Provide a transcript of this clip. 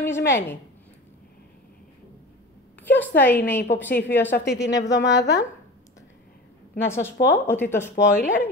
Συντονισμένοι. Ποιος θα είναι υποψήφιος αυτή την εβδομάδα; Να σας πω ότι το spoiler.